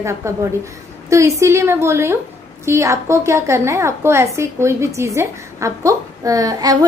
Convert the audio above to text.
आपका बॉडी। तो इसीलिए मैं बोल रही हूँ कि आपको क्या करना है, आपको ऐसी कोई भी चीज़ें आपको अवॉइड।